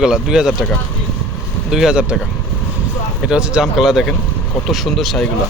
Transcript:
Colour 2000 টাকা, 2000 টাকা। এটা হচ্ছে জাম কালার, দেখেন কত সুন্দর শাড়িগুলো।